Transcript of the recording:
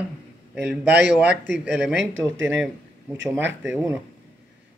El Bioactive Elementos tiene mucho más de uno.